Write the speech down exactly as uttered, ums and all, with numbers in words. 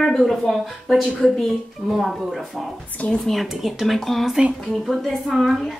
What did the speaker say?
Beautiful, but you could be more beautiful. Excuse me, I have to get to my closet. Can you put this on?